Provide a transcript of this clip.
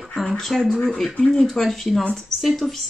Un cadeau et une étoile filante, c'est officiel.